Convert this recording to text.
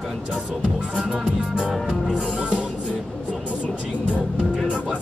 Cancha somos uno mismo, no somos 11, somos un chingo, que no pasa.